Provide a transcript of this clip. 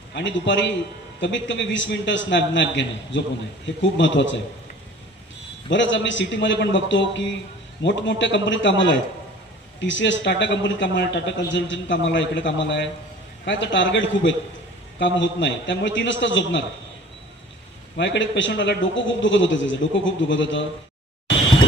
आणि दुपारी कमीत कमी 20 मिनटं नॅप घेणे, झोपू नये, हे खूप महत्त्वाचं आहे. बरंच आम्ही सिटीमध्ये पण बघतो की मोठमोठ्या कंपनीत कामाला आहेत, TCS, Tata कंपनीत कामाला आहे, टाटा कन्सल्टन्सी कामाला आहे, इकडे कामाला आहे. काय तर टार्गेट खूप आहेत, काम होत नाही, त्यामुळे 3च तास झोपणार. माझ्याकडे एक पेशंट आला, डोकं खूप दुखत होतं त्याचं, डोकं खूप दुखत होतं.